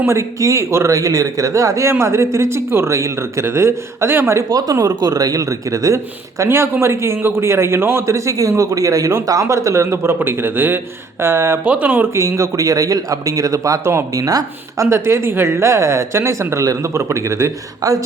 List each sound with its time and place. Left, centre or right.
0.0 s speech: right
4.4 s a man's voice: right
6.4 s a man's voice: right
11.6 s speech: right
12.1 s speech: right
14.8 s a man's voice: right